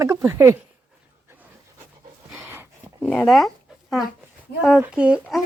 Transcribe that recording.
എനിക്ക് പേടി. എന്നാടാ? ആ, ഓക്കെ.